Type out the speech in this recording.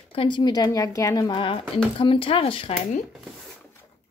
Könnt ihr mir dann ja gerne mal in die Kommentare schreiben.